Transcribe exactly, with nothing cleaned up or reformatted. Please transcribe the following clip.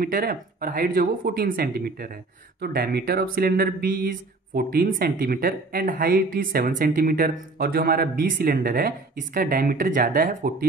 है और हाइट जो वो फोर्टीन सेंटीमीटर है। तो diameter of cylinder B is fourteen centimetre and height is seven centimetre. और जो हमारा बी सिलेंडर है इसका डायमीटर ज़्यादा है फोर्टीन।